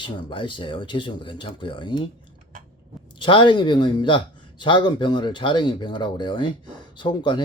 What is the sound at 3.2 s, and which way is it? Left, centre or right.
Speech, left.